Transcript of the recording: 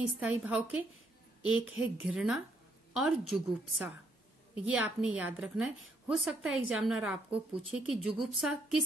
स्थायी भाव के? एक है घृणा और जुगुप्सा। ये आपने याद रखना है। हो सकता है एग्जामिनर आपको पूछे कि जुगुप्सा किस